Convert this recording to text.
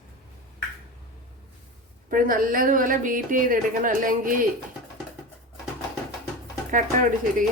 ഇപ്പോഴും നല്ലതുപോലെ ബീറ്റ് ചെയ്തെടുക്കണം, അല്ലെങ്കിൽ കട്ട പിടിച്ചിരിക്കും.